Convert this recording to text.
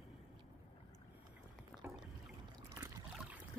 (no speech)